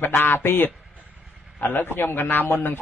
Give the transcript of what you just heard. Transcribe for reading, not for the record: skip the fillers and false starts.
វតាទៀត។ ឥឡូវខ្ញុំកណាមុននឹង